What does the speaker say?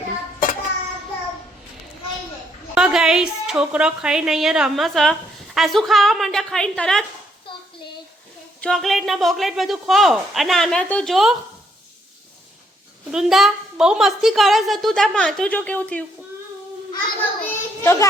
Guys, છોકરો ખાઈને અહીંયા રમે છે. આ શું ખાવા માંડ્યા ખાઈને તરત? ચોકલેટ ના બોકલેટ બધું ખો. અને આના તો જો, વૃંદા બહુ મસ્તી કરે છે. તું તાર માથું જો કેવું થયું. તો.